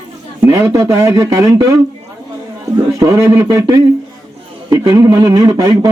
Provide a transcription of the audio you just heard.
నీళ్లతో తయారు చేసే కరెంటు స్టోరేజీలు పెట్టి ఇక్కడి నుంచి మళ్ళీ నీళ్లు పైకి.